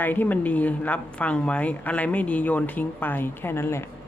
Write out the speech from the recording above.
ที่มันดีรับฟังไว้ อะไรไม่ดีโยนทิ้งไป แค่นั้นแหละ